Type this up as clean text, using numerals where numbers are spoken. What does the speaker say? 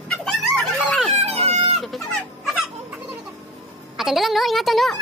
Aja ndeleng no, ingat no.